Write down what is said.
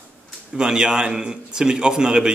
Über ein Jahr in ziemlich offener Rebellion.